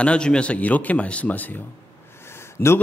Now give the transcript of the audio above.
안아주면서 이렇게 말씀하세요.